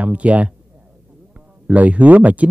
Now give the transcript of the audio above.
Ông cha. Lời hứa mà chính.